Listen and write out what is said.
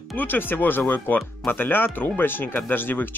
Лучше всего живой корм. Мотыля, трубочника, дождевых.